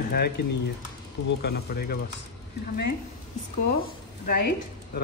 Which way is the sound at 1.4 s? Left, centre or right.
Left.